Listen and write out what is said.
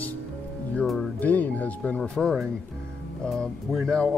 Your dean has been referring, we now